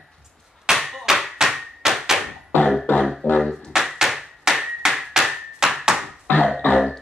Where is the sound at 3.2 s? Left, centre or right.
Left.